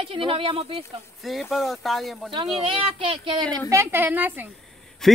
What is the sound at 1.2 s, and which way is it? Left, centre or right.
Speech, centre.